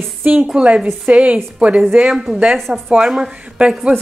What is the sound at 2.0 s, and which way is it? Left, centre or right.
Speech, centre.